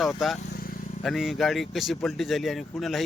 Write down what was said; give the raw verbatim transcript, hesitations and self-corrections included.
होता आणि गाडी कशी पलटी झाली आणि कुणालाही.